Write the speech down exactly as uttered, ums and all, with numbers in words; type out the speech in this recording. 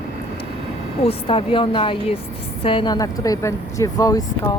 Ustawiona jest scena, na której będzie wojsko.